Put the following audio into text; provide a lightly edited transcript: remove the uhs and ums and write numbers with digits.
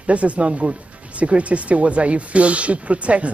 This is not good. Security stewards that you feel should protect.